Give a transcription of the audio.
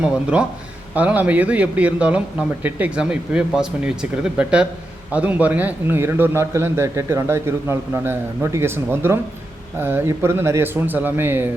வந்துடும். அதனால் நம்ம எது எப்படி இருந்தாலும் நம்ம டெட் எக்ஸாமை இப்போவே பாஸ் பண்ணி வச்சுக்கிறது பெட்டர். அதுவும் பாருங்கள், இன்னும் 2 நாட்களில் இந்த டெட் 2024க்குண்டான நோட்டிஃபிகேஷன் வந்துடும். இப்போ இருந்து நிறைய ஸ்டூடெண்ட்ஸ் எல்லாமே.